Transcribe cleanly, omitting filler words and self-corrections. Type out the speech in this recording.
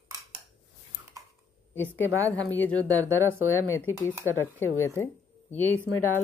इसके बाद हम ये जो दरदरा सोया मेथी पीस कर रखे हुए थे ये इसमें डाल।